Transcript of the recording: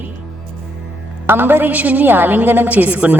అంబరీషుణ్ణి ఆలింగనం చేసుకున్నాడు.